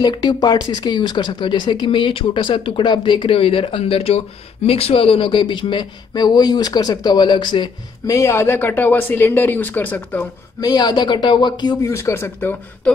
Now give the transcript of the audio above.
Selective parts इसके use कर सकता हूँ। जैसे कि मैं ये छोटा सा टुकड़ा आप देख रहे हो इधर अंदर जो मिक्स हुआ दोनों के बीच में, मैं वो यूज़ कर सकता हूँ अलग से। मैं ये आधा कटा हुआ सिलेंडर यूज़ कर सकता हूँ, मैं ये आधा कटा हुआ क्यूब यूज़ कर सकता हूँ। तो।